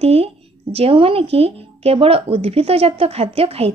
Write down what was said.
ଯେଉଁମାନେ କି କେବଳ ଉଦ୍ଭିଦଜାତ ଖାଦ୍ୟ ଖାଇ।